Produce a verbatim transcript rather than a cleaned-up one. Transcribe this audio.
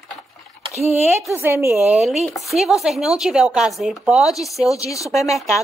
quinhentos mililitros. Se vocês não tiver o caseiro, pode ser o de supermercado.